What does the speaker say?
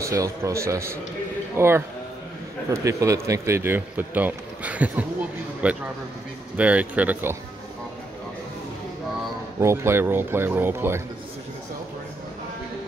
Sales process, or for people that think they do but don't. But very critical. Role play, role play, role play.